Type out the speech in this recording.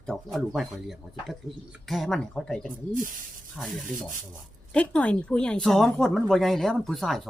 เจ้าคือเอาลูกมาให้ข่อยเลี้ยง ข่อยสิไปแค่มันให้เขาได้จังได๋ ค่าเลี้ยงเด็กน้อย เจ้าว่า เด็กน้อยนี่ผู้ใหญ่ สองคน มันบ่ใหญ่แล้ว มันผู้ชายส